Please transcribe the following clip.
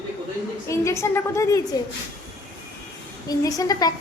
ইঞ্জেকশনটা কোথায় দিয়েছে? ইঞ্জেকশনটা প্যাক।